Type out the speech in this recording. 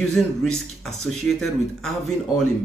Risk associated with having all.